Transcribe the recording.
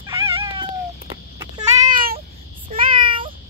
Smile. Smile.